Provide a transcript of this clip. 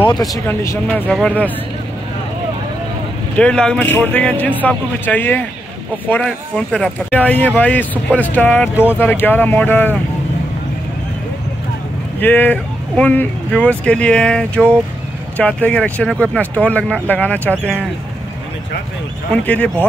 बहुत अच्छी कंडीशन में, ज़बरदस्त। 1.5 लाख में छोड़ देंगे। जिन साहब को भी चाहिए वो फ़ौरन फ़ोन पे रब्ता। आई है भाई सुपरस्टार 2011 मॉडल। ये उन व्यूवर्स के लिए हैं जो चाहते हैं कि रिक्शे में कोई अपना स्टॉल लगाना चाहते हैं, उनके लिए बहुत।